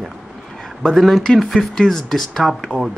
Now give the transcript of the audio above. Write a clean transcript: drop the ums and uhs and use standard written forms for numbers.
But the 1950s disturbed all